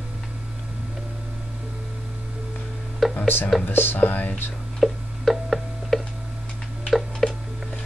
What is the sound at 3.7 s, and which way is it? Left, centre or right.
Speech, left.